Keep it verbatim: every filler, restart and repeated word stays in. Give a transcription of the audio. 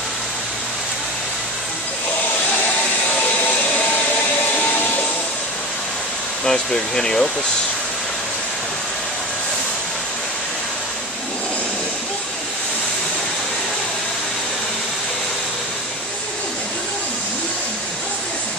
Nice big Heniochus.